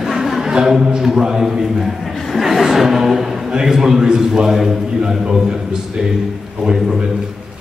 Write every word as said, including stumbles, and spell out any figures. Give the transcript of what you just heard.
That would drive me mad. So I think it's one of the reasons why he and I both kind of just stayed away from it.